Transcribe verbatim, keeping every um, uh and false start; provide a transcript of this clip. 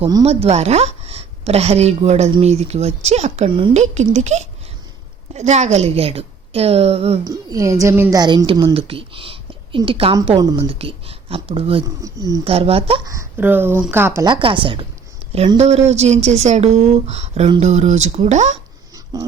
కొమ్మ ద్వారా ప్రహరీ గోడ మీదికి వచ్చి అక్కడి నుండి కిందికి రాగలిగాడు జమీందారు ఇంటి ముందుకి, ఇంటి కాంపౌండ్ ముందుకి. అప్పుడు తర్వాత రో కాపలా కాశాడు. రెండవ రోజు ఏం చేశాడు? రెండవ రోజు కూడా.